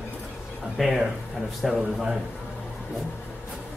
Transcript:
A bare kind of sterile environment. No?